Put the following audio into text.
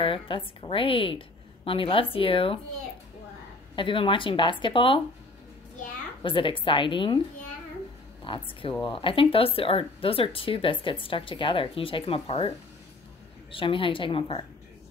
That's great. Mommy loves you. Have you been watching basketball? Yeah. Was it exciting? Yeah. That's cool. I think those are two biscuits stuck together. Can you take them apart? Show me how you take them apart.